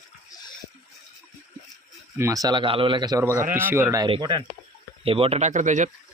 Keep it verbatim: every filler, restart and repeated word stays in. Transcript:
मसाला घालवला कशावर बघा, पिशवीवर डायरेक्ट. हे बोटा टाक रे त्याच्यात.